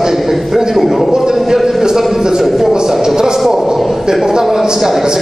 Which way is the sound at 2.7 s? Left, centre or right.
Centre.